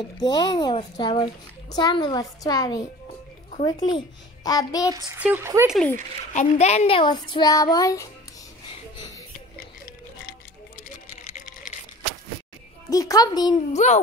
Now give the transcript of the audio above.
Then there was trouble. Thomas was driving quickly, a bit too quickly, and then there was trouble. The coupling broke.